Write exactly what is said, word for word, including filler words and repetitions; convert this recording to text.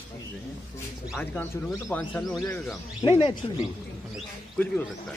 आज काम शुरू होगा तो पाँच साल में हो जाएगा काम? नहीं, नेचुरली। कुछ भी हो सकता है।